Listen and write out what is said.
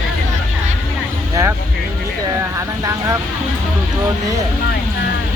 นะครับมีแต่อาหารดังๆครับดูโซนนี้